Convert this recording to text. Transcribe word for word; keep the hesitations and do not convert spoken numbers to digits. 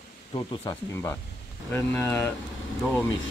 Totul s-a schimbat. În două mii.